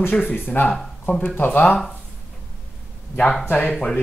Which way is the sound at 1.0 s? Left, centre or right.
Left.